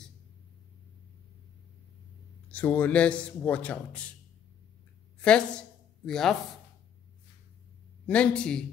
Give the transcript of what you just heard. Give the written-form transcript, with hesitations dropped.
So let's watch out. First, we have 90.